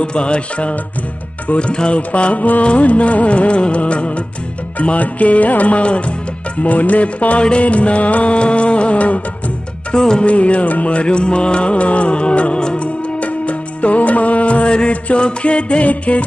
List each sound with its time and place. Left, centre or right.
0.0 s music: left
9.9 s music: centre
10.2 s music: left